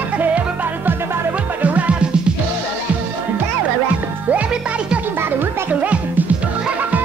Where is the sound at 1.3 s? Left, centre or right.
Right.